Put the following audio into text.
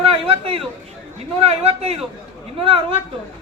255, 255, 260.